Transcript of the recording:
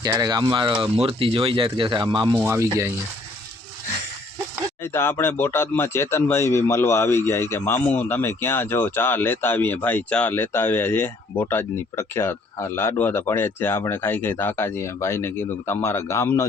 ક્યારેક અમારો મૂર્તિ જોઈ જાય તો કે આ મામું આવી ગયા અહીંયા. તો આપણે બોટાદમાં ચેતનભાઈ બી મળવા આવી ગયા કે મામુ તમે ક્યાં છો, ચા લેતા આવીએ. ભાઈ ચા લેતા આવ્યા છે બોટાદની પ્રખ્યાત. આ લાડવા તો પડ્યા જ છે, આપણે ખાઈ ખાઈ થાકા છીએ. ભાઈને કીધું કે તમારા ગામનો.